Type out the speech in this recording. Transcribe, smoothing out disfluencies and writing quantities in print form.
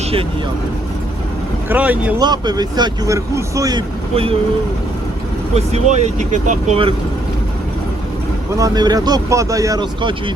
Ще ніякої. Крайні лапи висять уверху, сої посіває тільки так поверху. Вона не в рядок падає, розкачується.